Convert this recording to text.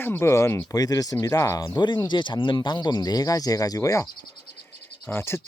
한번 보여드렸습니다. 노린재 잡는 방법 4가지 해가지고요.